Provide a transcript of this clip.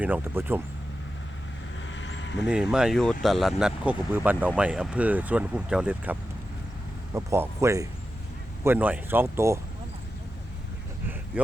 พี่น้องท่านผู้ชม มื้อนี้มาอยู่ตลาดนัดโคกระบือบ้านดอกไม้อำเภอสุวรรณภูมิเจ้าเล็ดครับ มาพอคุ้ย หน่อยสองตัว เดี๋ยว